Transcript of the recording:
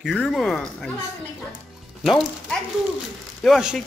Aqui, mano. Não é apimentado. Não? É duro. Eu achei.